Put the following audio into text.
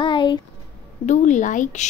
Bye. Do like.